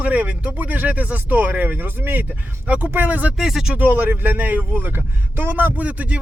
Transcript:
Гривень, то буде жити за 100 гривень, розумієте? А купили за 1000 доларів для неї вулика, то вона буде тоді.